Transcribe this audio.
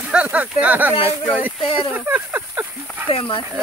La cara metió ahí. Grosero. Demasiado.